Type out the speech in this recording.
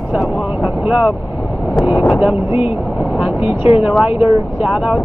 Sa among ka-club, si Madam Z, ang teacher na rider. Shout out.